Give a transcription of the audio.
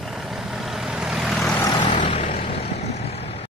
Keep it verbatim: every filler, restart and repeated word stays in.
(no speech)